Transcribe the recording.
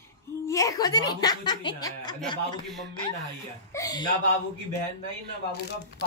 ये खुद नहीं बाबू खुद नहीं नहाया, ना बाबू की मम्मी नहाई है, ना बाबू की बहन नहाई, ना बाबू का।